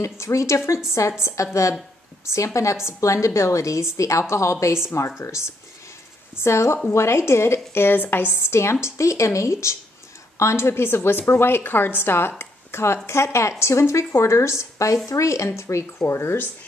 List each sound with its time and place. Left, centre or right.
0.0 s a woman's voice: left
16.0 s speech: left